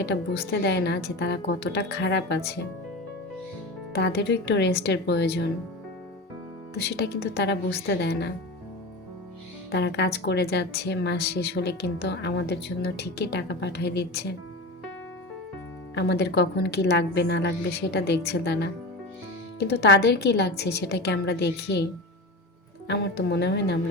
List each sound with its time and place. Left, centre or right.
0.0 s a woman's voice: left
3.9 s a woman's voice: left
6.7 s a woman's voice: left
9.7 s a woman's voice: left
16.0 s a woman's voice: left
22.9 s a woman's voice: left